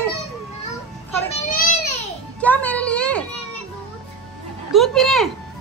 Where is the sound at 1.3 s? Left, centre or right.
Left.